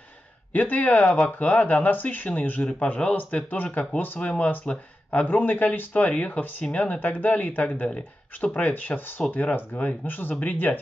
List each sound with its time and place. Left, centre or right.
0.5 s speech: left